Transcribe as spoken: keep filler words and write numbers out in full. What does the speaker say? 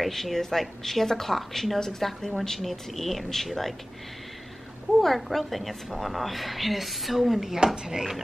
She is like, she has a clock. She knows exactly when she needs to eat, and she like, ooh, our grill thing is falling off. It is so windy out today, you